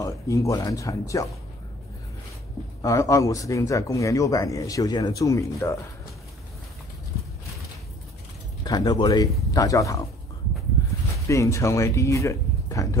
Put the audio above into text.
英格兰传教。而奥古斯丁在公元600年修建了著名的坎特伯雷大教堂，并成为第一任坎特。